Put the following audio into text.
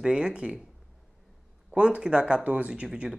Bem aqui. Quanto que dá 14 dividido